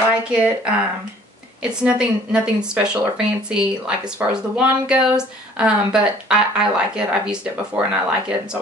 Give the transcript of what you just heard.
Like it. It's nothing special or fancy, like as far as the wand goes, but I like it. I've used it before and I like it, and so.